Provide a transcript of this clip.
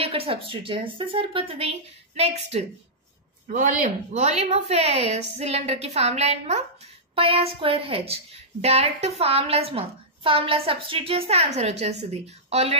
ఇక్కడ సబ్స్టిట్యూట్ చేస్తే సరిపోతుంది. Next volume of A సిలిండర్కి formula ఏంటి మా? Pi r square h. Direct formulas మా, ఫార్ములా సబ్స్టిట్యూట్ చేస్తే ఆన్సర్ వచ్చేస్తుంది. ఆల్రెడీ.